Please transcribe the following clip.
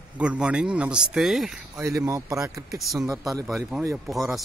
Good morning, नमस्ते। अहिले म प्राकृतिक सुन्दरताले भरिपूर्ण यो पोखरा।